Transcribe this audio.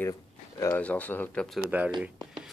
Is also hooked up to the battery.